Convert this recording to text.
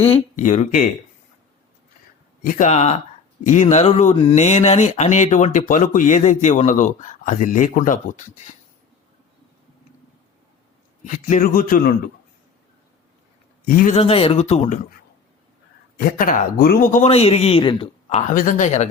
ఎరుకే. ఇక ఈ నరులు నేనని అనేటువంటి పలుకు ఏదైతే ఉన్నదో అది లేకుండా పోతుంది. ఇట్లెరుగుచూ నుండు, ఈ విధంగా ఎరుగుతూ ఉండు నువ్వు. ఎక్కడ గురుముఖమున ఎరిగి రెండు, ఆ విధంగా.